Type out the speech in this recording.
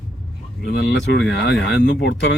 ഇവിടെ നല്ല ചൂട്. ഞാൻ എന്നും പുറത്തിറങ്ങ.